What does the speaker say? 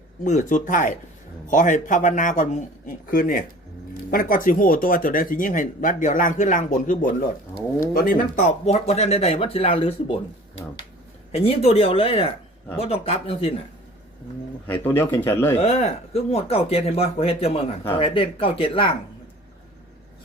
มื้อสุดท้าย ขอให้ภาวนาก่อนคืนเนี่ย มันก็สิฮู้ตัวว่าตัวใดสิยิงให้บัดเดียว ล่างคือล่าง บนคือบนโลด โอ้ ตัวนี้มันตอบบ่ทันได้ว่าสิล่างหรือสิบน ครับ ให้ยิงตัวเดียวเลยน่ะ ครับ บ่ต้องกลับจังซี่น่ะ ให้ตัวเดียวแข็งๆ เลย เออ คืองวด 97 เห็นบ่ ข้อยเฮ็ดเจ้าเมืองหั่น ครับ ข้อยให้เด่น 97 ล่าง